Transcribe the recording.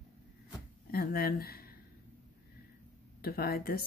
And then divide this.